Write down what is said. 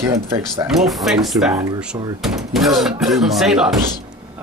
Can't fix that. We'll fix that. Monitor, sorry. He doesn't do monitors. Save us.